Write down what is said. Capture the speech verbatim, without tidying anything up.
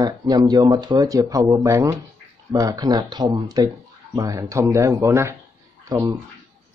ខ្ញុំយកមកធ្វើជា power bank បាទ ខ្នាតធំតិច បាទ រាងធំដែរបងប្អូនណា ធំ។